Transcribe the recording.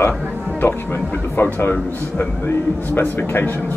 Document with the photos and the specifications.